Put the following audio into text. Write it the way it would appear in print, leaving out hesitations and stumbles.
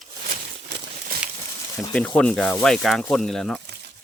มันเป็นคนกับวัยกลางคนนี่แหละเนาะ